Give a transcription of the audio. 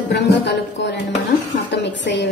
శుభ్రంగా కలుపుకోవాలండి మనం, మొత్తం మిక్స్ అయ్యే.